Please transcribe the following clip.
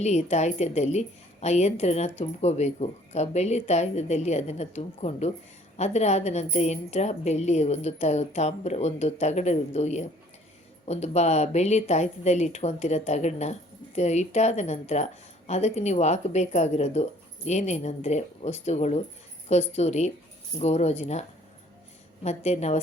ತಾಯ್ತದಲ್ಲಿ ಆ ಯಂತ್ರನ ತುಂಬ್ಕೋಬೇಕು. ಬೆಳ್ಳಿ ತಾಯ್ತದಲ್ಲಿ ಅದನ್ನು ತುಂಬಿಕೊಂಡು ಅದರ ಆದ ನಂತರ ಯಂತ್ರ ಬೆಳ್ಳಿ ಒಂದು ತಾಮ್ರ ಒಂದು ತಗಡದ್ದು ಒಂದು ಬೆಳ್ಳಿ ತಾಯ್ತದಲ್ಲಿ ಇಟ್ಕೊತಿರೋ ತಗಡನ್ನ ಇಟ್ಟಾದ ನಂತರ ಅದಕ್ಕೆ ನೀವು ಹಾಕಬೇಕಾಗಿರೋದು ಏನೇನೆಂದರೆ ವಸ್ತುಗಳು ಕಸ್ತೂರಿ, ಗೋರೋಜನ ಮತ್ತು.